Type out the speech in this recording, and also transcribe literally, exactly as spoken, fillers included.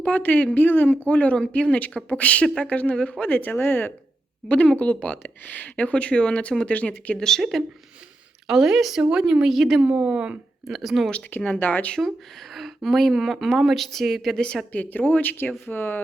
Колупати білим кольором півничка поки що також не виходить, але будемо колупати. Я хочу його на цьому тижні таки дошити. Але сьогодні ми їдемо знову ж таки на дачу. Моїй мамочці п'ятдесят п'ять років.